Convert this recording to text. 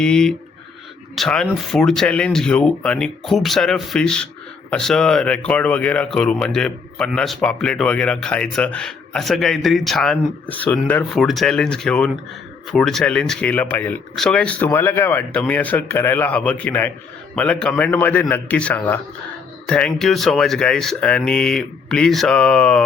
छान food challenge घेऊ आणि खूप सारं फिश असं रेकॉर्ड वगैरे करू, म्हणजे 50 पापलेट वगैरे खायचं, असं काहीतरी छान सुंदर फूड चॅलेंज घेऊन फूड चॅलेंज केलं पाहिजे. सो गाईस, तुम्हाला काय वाटतं, मी असं करायला हवं की नाही? मला कमेंटमध्ये नक्की सांगा. Thank you so much guys आणि प्लीज.